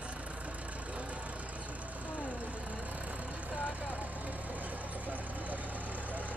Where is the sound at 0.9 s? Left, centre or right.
Right.